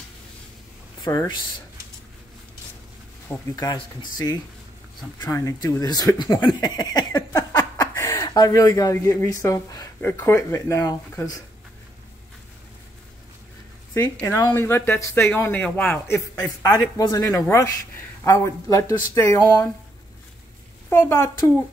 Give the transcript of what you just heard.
First, hope you guys can see. I'm trying to do this with one hand. I really got to get me some equipment now, because see, and I only let that stay on there a while. If I wasn't in a rush, I would let this stay on for about two.